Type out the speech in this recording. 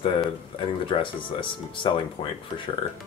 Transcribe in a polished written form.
I think the dress is a selling point for sure.